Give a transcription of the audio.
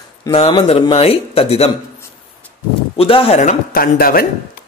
നാമനിർമ്മായി തദ്ധിതം. ഉദാഹരണം കണ്ടവൻ.